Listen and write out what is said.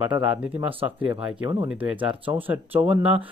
राजनीतिमा सक्रिय भएकी हुन्। उनी 2054।